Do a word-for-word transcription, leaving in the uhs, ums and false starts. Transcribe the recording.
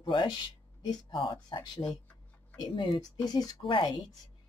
Brush, this part's actually, it moves. This is great.